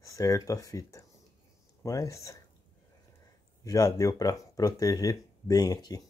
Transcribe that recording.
certo a fita. Mas já deu para proteger bem aqui.